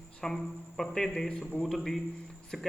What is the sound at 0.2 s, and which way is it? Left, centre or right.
Speech, centre.